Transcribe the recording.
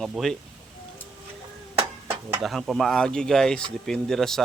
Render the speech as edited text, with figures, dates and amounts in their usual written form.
Buhi. So, dahang pamaagi guys, depende ra sa.